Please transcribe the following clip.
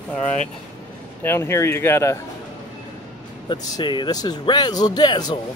All right, down here you got a, let's see, this is Razzledazzle.